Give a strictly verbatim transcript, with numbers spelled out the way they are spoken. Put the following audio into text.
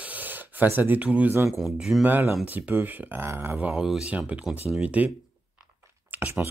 Face à des Toulousains qui ont du mal un petit peu à avoir eux aussi un peu de continuité, je pense.